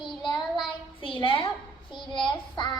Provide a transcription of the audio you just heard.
สี่แล้วอะไร สี่แล้ว สี่แล้วสา